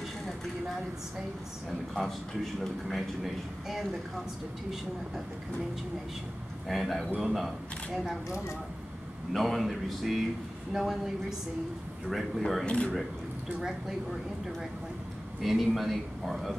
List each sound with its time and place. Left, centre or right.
2.0 s a man's voice: centre
6.7 s a man's voice: centre
9.3 s a man's voice: centre
15.4 s a man's voice: centre